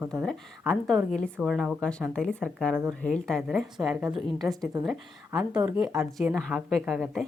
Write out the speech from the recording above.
ಅಂತಂದರೆ ಅಂಥವ್ರಿಗೆ ಇಲ್ಲಿ ಸುವರ್ಣ ಅವಕಾಶ ಅಂತ ಇಲ್ಲಿ ಸರ್ಕಾರದವ್ರು ಹೇಳ್ತಾ ಇದ್ದಾರೆ. ಸೊ ಯಾರಿಗಾದ್ರೂ ಇಂಟ್ರೆಸ್ಟ್ ಇತ್ತು ಅಂದರೆ ಅಂಥವ್ರಿಗೆ ಅರ್ಜಿಯನ್ನು ಹಾಕಬೇಕಾಗತ್ತೆ.